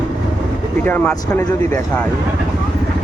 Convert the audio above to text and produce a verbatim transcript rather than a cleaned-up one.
এটার মাঝখানে যদি দেখাই।